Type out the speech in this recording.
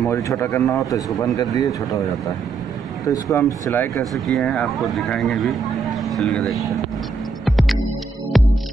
मोरी छोटा करना हो तो इसको बंद कर दिए, छोटा हो जाता है। तो इसको हम सिलाई कैसे किए हैं आपको दिखाएंगे भी, सिल के देखते हैं।